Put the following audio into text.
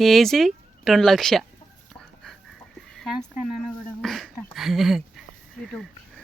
KG 2 లక్ష. చేస్తాను కూడా YouTube.